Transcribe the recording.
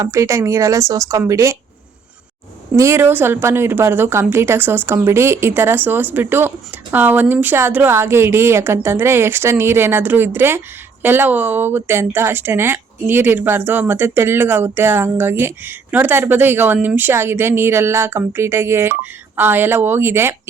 ಕಂಪ್ಲೀಟಾಗಿ ನೀರೆಲ್ಲ ಸೋಸ್ಕೊಂಬಿಡಿ. ನೀರು ಸ್ವಲ್ಪನೂ ಇರಬಾರ್ದು, ಕಂಪ್ಲೀಟಾಗಿ ಸೋಸ್ಕೊಂಬಿಡಿ. ಈ ಥರ ಸೋಸ್ಬಿಟ್ಟು ಒಂದು ನಿಮಿಷ ಆದರೂ ಹಾಗೆ ಇಡಿ, ಯಾಕಂತಂದರೆ ಎಕ್ಸ್ಟ್ರಾ ನೀರು ಏನಾದರೂ ಇದ್ದರೆ ಎಲ್ಲ ಹೋಗುತ್ತೆ ಅಂತ ಅಷ್ಟೇ. ನೀರು ಇರಬಾರ್ದು, ಮತ್ತು ತೆಳ್ಳಗಾಗುತ್ತೆ. ಹಂಗಾಗಿ ನೋಡ್ತಾ ಇರ್ಬೋದು, ಈಗ ಒಂದು ನಿಮಿಷ ಆಗಿದೆ, ನೀರೆಲ್ಲ ಕಂಪ್ಲೀಟಾಗಿ ಎಲ್ಲ ಹೋಗಿದೆ.